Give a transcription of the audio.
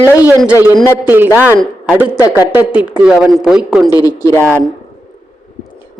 என்ற எண்ணத்தில்தான் அடுத்த கட்டத்திற்கு அவன் போய்க் கொண்டிருக்கிறான்.